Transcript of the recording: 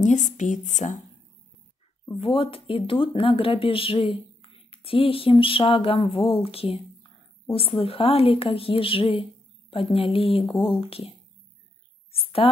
Не спится. Вот идут на грабежи тихим шагом волки, услыхали, как ежи подняли иголки.